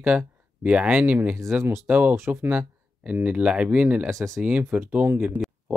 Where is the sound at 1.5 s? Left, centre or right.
Right.